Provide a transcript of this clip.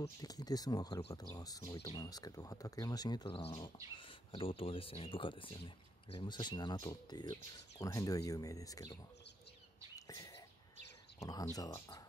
って聞いてすぐわかる方はすごいと思いますけど、畠山重忠の郎党ですよね、部下ですよね。武蔵七党っていう、この辺では有名ですけども、この半沢。